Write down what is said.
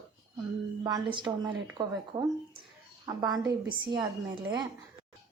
ಒಂದು ಬಾಣಲಿ ಸ್ಟವ್ ಮೇಲೆ ಇಟ್ಕೋಬೇಕು. ಆ ಬಾಣಲಿ ಬಿಸಿ ಆದಮೇಲೆ.